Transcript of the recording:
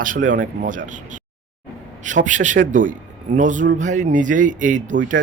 আসলে অনেক মজার। সবশেষে দই, নজরুল ভাই নিজেই এই দইটা।